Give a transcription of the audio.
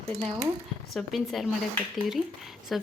ನಾವು ಸೊಪ್ಪಿನ ಸಾರು ಮಾಡಕತ್ತೀವಿ ರೀ.